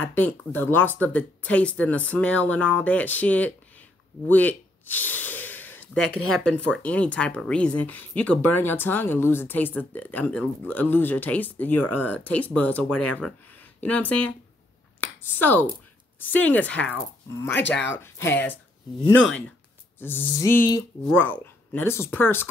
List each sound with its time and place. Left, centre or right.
0.0 s speech: centre
15.0 s finger snapping: centre
16.3 s speech: centre
17.5 s speech: left
17.8 s speech: centre
20.0 s speech: centre